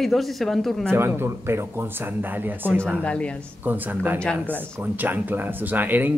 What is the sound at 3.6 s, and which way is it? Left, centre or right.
Speech, right.